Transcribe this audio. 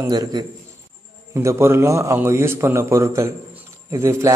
அங்கே இருக்குது. இந்த பொருள்லாம் அவங்க யூஸ் பண்ண பொருட்கள். இது.